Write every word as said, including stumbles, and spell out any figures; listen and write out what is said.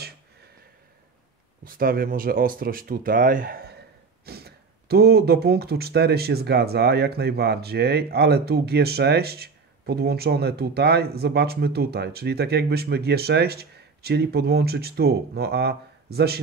Ustawię może ostrość tutaj. Tu do punktu cztery się zgadza jak najbardziej, ale tu G sześć podłączone tutaj, zobaczmy tutaj, czyli tak jakbyśmy G sześć chcieli podłączyć tu, no a zasilanie